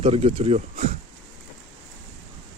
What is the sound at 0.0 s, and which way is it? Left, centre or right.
Speech, right.